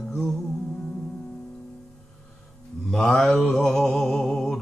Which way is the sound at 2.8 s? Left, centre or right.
Centre.